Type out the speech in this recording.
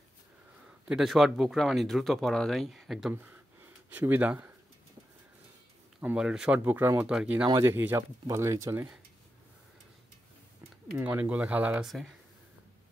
তো এটা শর্ট বুকরা, মানে দ্রুত পরা যায়, একদম সুবিধা। আমার এটা শর্ট বুকরার মতো আর কি, নামাজের হিজাব বললেই চলে। অনেকগুলো কালার আছে।